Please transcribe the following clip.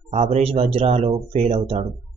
Operation వజ్రాలో fail అవుతాడు.